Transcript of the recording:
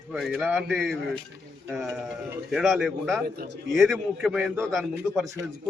ఎలాంటి తేడా లేకుండా ఏది ముఖ్యమైనదో దాని ముందు పరిశీలించుతూ.